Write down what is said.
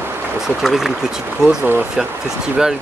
On s'autorise une petite pause dans un festival.